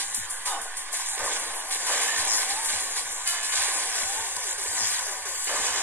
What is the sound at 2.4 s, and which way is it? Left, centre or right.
Music, right.